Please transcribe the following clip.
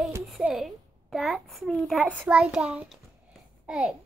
So that's me, that's my dad.